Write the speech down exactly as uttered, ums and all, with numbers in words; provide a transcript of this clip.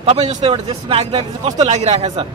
तपाईँ जस्तो एउटा ज्येष्ठ नागरिकलाई चाहिँ कस्तो लागिरहेको छ?